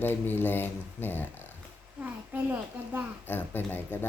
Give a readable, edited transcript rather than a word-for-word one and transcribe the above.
ได้มีแรงเนี่ย ใช่ไปไหนก็ได้ เออไปไหนก็ได้